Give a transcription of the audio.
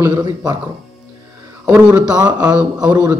கொள்கிறதை பார்க்கிறோம். அவர் ஒரு